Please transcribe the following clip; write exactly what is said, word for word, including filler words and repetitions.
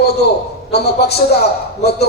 ನಮ್ಮ ಪಕ್ಷದ ಮತ್ತು.